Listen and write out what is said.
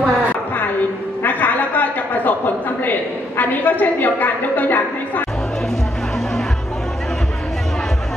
ว่า ภัยนะคะ แล้วก็จะประสบผลสำเร็จ อันนี้ก็เช่นเดียวกันยกตัวอย่างให้ฟัง